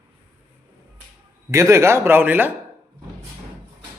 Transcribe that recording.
घेतोय का ब्राउनीला?